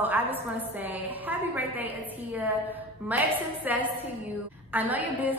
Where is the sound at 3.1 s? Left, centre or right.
Centre.